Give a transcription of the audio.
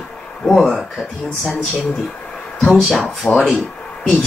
卧耳可听3000里，通晓佛理，必。